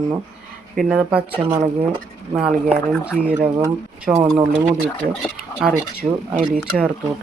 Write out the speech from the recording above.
പിന്നെ അത് പച്ചമുളക്, നാളികേരം, ജീരകം, ചുവന്നുള്ളിയും കൂടിയിട്ട് അരച്ചു അതിൽ ചേർത്തു.